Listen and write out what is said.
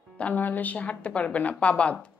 তা নাহলে সে হাঁটতে পারবে না, পা বাদ।